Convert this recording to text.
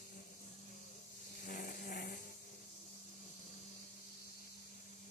(no speech)